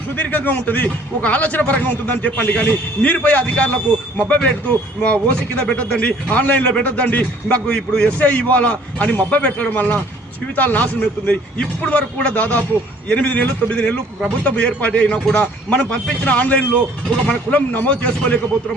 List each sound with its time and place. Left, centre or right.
0.2 s a man's voice: left